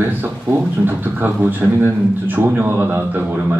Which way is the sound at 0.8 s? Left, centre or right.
Right.